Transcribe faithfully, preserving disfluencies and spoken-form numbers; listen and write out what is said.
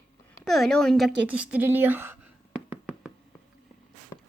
Böyle oyuncak yetiştiriliyor.